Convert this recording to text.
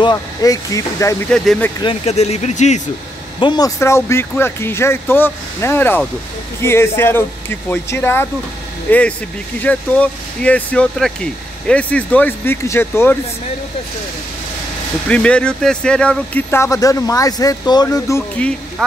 A equipe da MTD Mecânica Delivery Diesel. Vamos mostrar o bico aqui injetor, né, Heraldo? Que esse era o que foi tirado, esse bico injetor e esse outro aqui. Esses dois bicos injetores. O primeiro e o terceiro. O primeiro e o terceiro era o que estava dando mais retorno do que a